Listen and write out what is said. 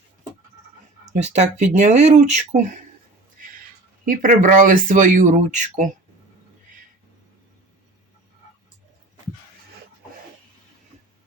Ось так підняли ручку і прибрали свою ручку.